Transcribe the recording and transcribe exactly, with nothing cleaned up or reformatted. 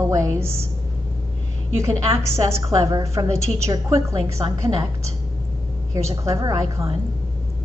Ways. You can access Clever from the teacher quick links on Connect. Here's a Clever icon.